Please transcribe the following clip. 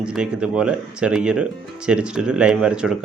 ഇഞ്ചിലേക്ക് ഇതുപോലെ ചെറിയൊരു ചെരിച്ചിട്ടൊരു ലൈൻ വരച്ചു കൊടുക്കുക.